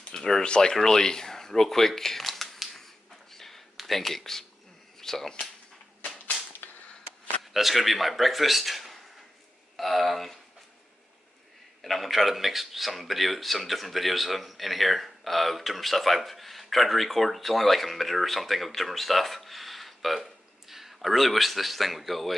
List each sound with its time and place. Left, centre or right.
0.1 s speech: centre
0.4 s speech: left
3.3 s a sound: centre
3.8 s speech: centre
7.5 s a man's voice: centre
11.8 s a man's voice: centre